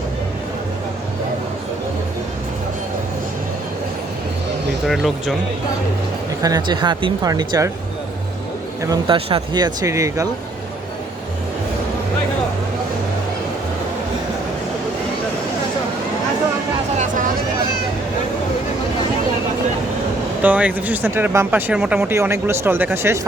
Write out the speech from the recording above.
ভিতরে লোকজন। এখানে আছে হাতিম ফার্নিচার এবং তার সাথেই আছে রেগাল। তো এক্সিবিশন সেন্টারের বাম পাশের মোটামুটি অনেকগুলো স্টল দেখা শেষ।